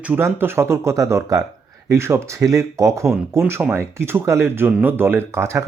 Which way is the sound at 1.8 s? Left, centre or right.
Right.